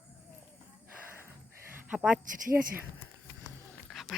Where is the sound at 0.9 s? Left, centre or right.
Right.